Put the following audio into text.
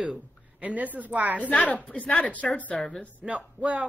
And this is why it's not a church service. No, well,